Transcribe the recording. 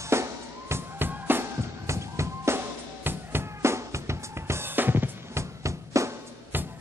(no speech)